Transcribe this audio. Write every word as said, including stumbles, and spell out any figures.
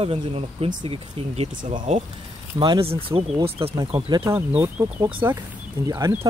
Wenn Sie nur noch günstige kriegen, geht es aber auch. Meine sind so groß, dass mein kompletter Notebook-Rucksack in die eine Tasche